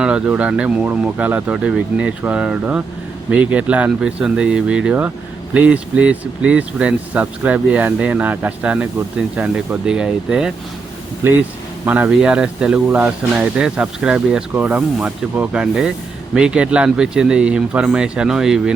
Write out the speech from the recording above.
చూడండి, మూడు ముఖాలతోటి విఘ్నేశ్వరుడు. మీకు ఎట్లా అనిపిస్తుంది ఈ video? Please please please friends, subscribe చేయండి, నా కష్టాన్ని గుర్తించండి కొద్దిగా అయితే ప్లీజ్. మన విఆర్ఎస్ తెలుగు వ్లాగ్స్ని అయితే సబ్స్క్రైబ్ చేసుకోవడం మర్చిపోకండి. మీకు ఎట్లా అనిపించింది ఈ ఇన్ఫర్మేషను, ఈ?